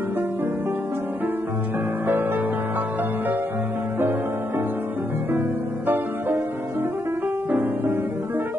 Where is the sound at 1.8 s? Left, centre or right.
Right.